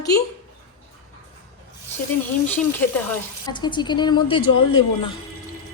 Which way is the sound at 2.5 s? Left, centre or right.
Centre.